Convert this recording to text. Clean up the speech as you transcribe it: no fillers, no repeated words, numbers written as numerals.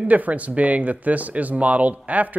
The difference being that this is modeled after